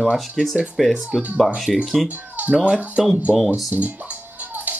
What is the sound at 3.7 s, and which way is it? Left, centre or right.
Music, right.